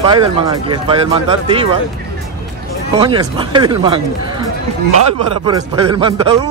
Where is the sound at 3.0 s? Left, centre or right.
Centre.